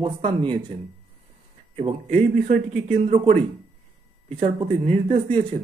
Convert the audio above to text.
অবস্থান নিয়েছেন এবং এই বিষয়টিকে কেন্দ্র করেই বিচারপতি নির্দেশ দিয়েছেন।